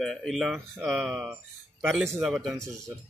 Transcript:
ಇಲ್ಲ ಪ್ಯಾರಲಿಸಿಸ್ ಆಗೋ ಚಾನ್ಸಸ್ ಇರುತ್ತೆ.